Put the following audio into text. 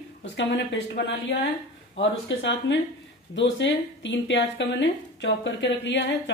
उसका मैंने पेस्ट बना लिया है। और उसके साथ में 2 से 3 प्याज का मैंने चॉप करके रख लिया है।